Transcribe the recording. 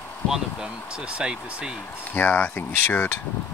One of them to save the seeds. Yeah, I think you should.